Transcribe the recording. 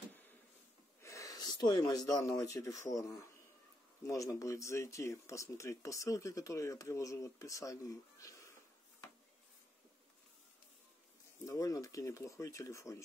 Стоимость данного телефона можно будет зайти, посмотреть по ссылке, которую я приложу в описании. Довольно-таки неплохой телефончик.